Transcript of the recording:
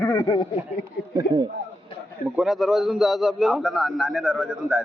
मग कोण्या दरवाजातून जायचं आपल्याला? आपल्याला नाण्या दरवाज्यातून जायचं.